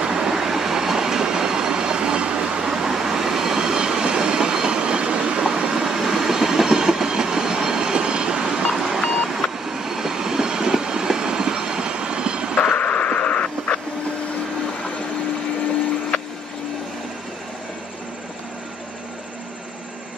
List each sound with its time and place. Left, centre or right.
0.0 s train: centre
8.7 s vehicle: centre
9.7 s train: centre
12.5 s a sound: left